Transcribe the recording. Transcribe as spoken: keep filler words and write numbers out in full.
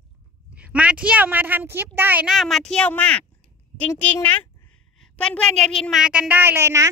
มาเที่ยวมาทำคลิปได้น่ามาเที่ยวมาก จริงๆนะ เพื่อนๆยายพินมากันได้เลยนะ